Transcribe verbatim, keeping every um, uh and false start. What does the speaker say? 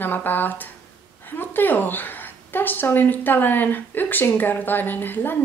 Nämä päät. Mutta joo, tässä oli nyt tällainen yksinkertainen.